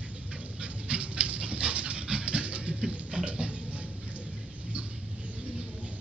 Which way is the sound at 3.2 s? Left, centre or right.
Right.